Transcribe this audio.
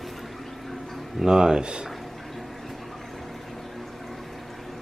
Nice.